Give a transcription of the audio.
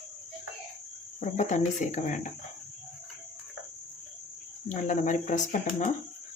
ரொம்ப தண்ணி சேர்க்க வேண்டாம். நல்லா அந்த மாதிரி ப்ரெஸ் பண்ணிட்டோம்னா.